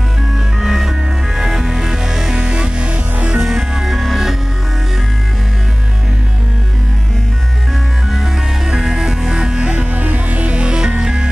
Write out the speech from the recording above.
(no speech)